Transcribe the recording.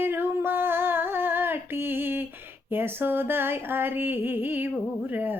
பெருமாட்டி யசோதாய் அறிவுற.